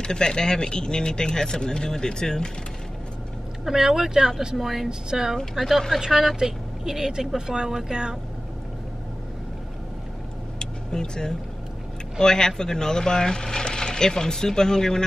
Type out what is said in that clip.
The fact that I haven't eaten anything has something to do with it too. I mean, I worked out this morning, so I try not to eat anything before I work out. Me too. Or half a granola bar. If I'm super hungry when